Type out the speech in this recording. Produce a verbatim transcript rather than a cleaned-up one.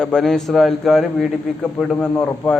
ബനു ഇസ്രായേൽക്കാർ പീഡിപ്പിക്കപ്പെടുമെന്ന് ഉറപ്പായ.